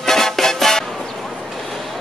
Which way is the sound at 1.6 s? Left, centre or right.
Centre.